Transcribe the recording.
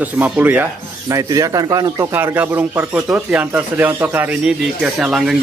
150 ya. Nah, itu dia kan kawan untuk harga burung perkutut yang tersedia untuk hari ini di kiosnya Langgeng.